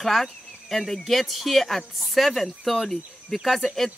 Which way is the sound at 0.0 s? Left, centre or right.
Centre.